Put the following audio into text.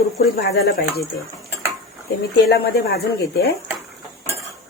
कुरकुरीत भाजायला पाहिजे ते. ते मी तेलामध्ये भाजून घेते.